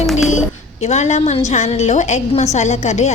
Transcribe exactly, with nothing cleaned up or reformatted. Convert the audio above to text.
అండి, ఇవాళ మన ఛానల్లో ఎగ్ మసాలా కర్రీ.